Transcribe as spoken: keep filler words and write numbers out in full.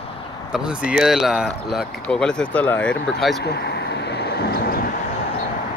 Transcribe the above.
Estamos enseguida de la, la ¿cuál es esta? La Edinburg High School.